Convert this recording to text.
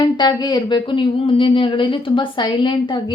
ಆಗಿ ಇರಬೇಕು. ನೀವು ಮುಂದಿನ ದಿನಗಳಲ್ಲಿ ತುಂಬ ಸೈಲೆಂಟಾಗಿ.